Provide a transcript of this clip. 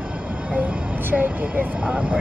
I try to do this artwork.